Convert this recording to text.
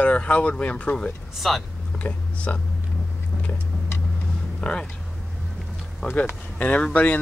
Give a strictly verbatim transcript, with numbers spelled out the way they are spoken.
How would we improve it? Sun. Okay, sun. Okay. All right. Well, good. And everybody in